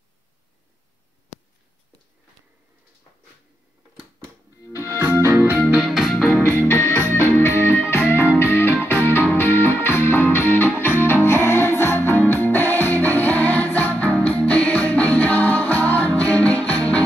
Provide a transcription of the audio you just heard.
Hands up, baby, hands up. Give me your heart, give me, give me.